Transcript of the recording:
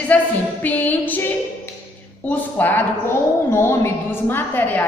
Diz assim: pinte os quadros com o nome dos materiais.